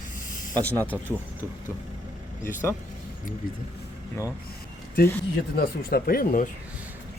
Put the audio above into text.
Patrz na to, tu, tu, tu. Widzisz to? Nie widzę. No. Ty, jedyna słuszna pojemność.